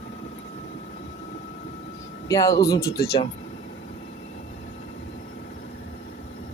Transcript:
Biraz uzun tutacağım.